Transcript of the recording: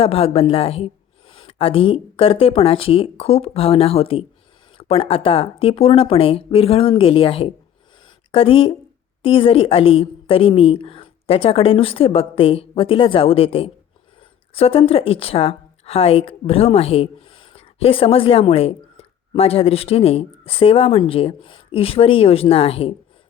भाग बनला आहे. आधी कर्तेपणाची खूप भावना होती, पण आता ती पूर्णपणे विरघळून गेली आहे. कधी ती जरी आली तरी मी त्याच्याकडे नुसते बघते व तिला जाऊ देते. स्वतंत्र इच्छा हा एक भ्रम आहे हे समजल्यामुळे माझ्या दृष्टीने सेवा म्हणजे ईश्वरी योजना आहे.